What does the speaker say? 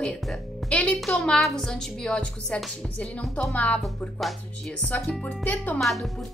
Ele tomava os antibióticos certinhos, ele não tomava por 4 dias, só que por ter tomado por